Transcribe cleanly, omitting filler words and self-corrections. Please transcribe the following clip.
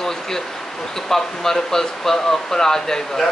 उसके पाप तुम्हारे पर आ जाएगा।